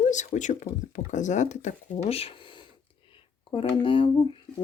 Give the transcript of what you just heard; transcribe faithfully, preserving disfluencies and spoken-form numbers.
Ось хочу показати також кореневу.